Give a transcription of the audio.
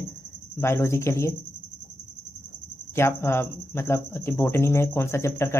Biology के लिए क्या मतलब कि बोटनी में कौन सा चैप्टर का।